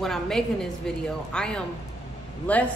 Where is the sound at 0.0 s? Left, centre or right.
Centre.